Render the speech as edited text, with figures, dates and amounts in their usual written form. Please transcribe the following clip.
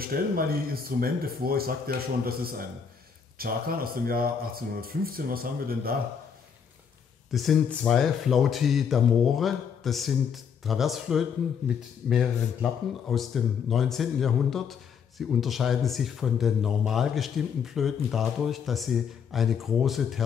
Stellen mal die Instrumente vor. Ich sagte ja schon, das ist ein Chakan aus dem Jahr 1815. Was haben wir denn da? Das sind zwei Flauti d'Amore. Das sind Traversflöten mit mehreren Klappen aus dem 19. Jahrhundert. Sie unterscheiden sich von den normal gestimmten Flöten dadurch, dass sie eine große